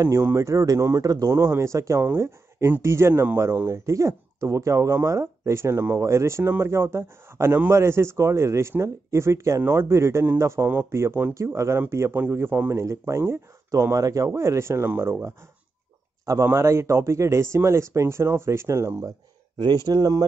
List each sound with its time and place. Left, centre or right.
0.2 s speech: right
1.0 s speech: right
1.3 s a man's voice: right
16.4 s speech: right
19.9 s speech: right